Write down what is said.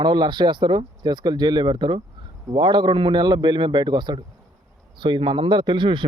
మన వాళ్ళు అరెస్ట్ చేస్తారు, తీసుకెళ్ళి జైల్లో పెడతారు. వాడు ఒక 2-3 నెలల్లో బెయిల్ మీద బయటకు వస్తాడు. సో ఇది మనందరూ తెలిసిన విషయం.